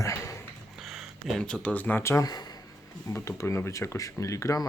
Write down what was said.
Nie wiem, co to oznacza, bo to powinno być jakoś miligrama.